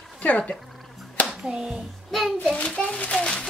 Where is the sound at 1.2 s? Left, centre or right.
Centre.